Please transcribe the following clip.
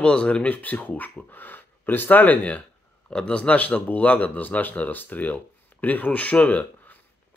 Было загреметь в психушку. При Сталине однозначно ГУЛАГ, однозначно расстрел. При Хрущеве.